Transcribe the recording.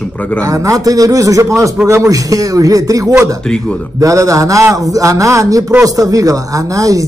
Программам. Она тренируется уже по нашему программе уже 3 года. 3 года. Да. Она не просто выиграла, она